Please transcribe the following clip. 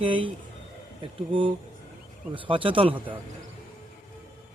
এই একটুকু সচেতন হতে হবে।